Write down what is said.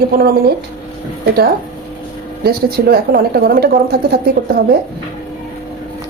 15 minute এটা রেস্টে ছিল, এখন অনেকটা গরম। এটা গরম থাকতে থাকতেই করতে হবে।